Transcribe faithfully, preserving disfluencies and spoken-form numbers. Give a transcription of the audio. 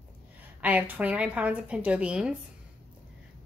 I have twenty-nine pounds of pinto beans,